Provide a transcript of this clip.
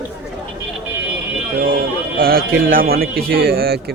তো কিনলাম অনেক কিছু।